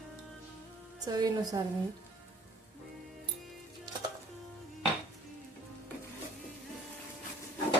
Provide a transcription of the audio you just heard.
चवीनुसार मीठ.